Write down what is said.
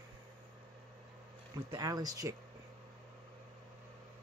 With the Alice chick.